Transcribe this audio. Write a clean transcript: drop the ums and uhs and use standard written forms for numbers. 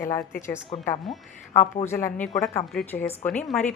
ఎలా అయితే చేసుకుంటామో ఆ పూజలన్నీ కూడా కంప్లీట్ చేసుకొని మరి.